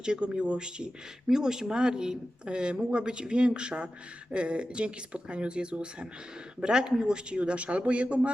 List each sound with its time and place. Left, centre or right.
0.0 s speech: right